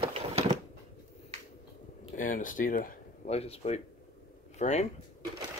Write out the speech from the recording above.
And a Steeda license plate frame.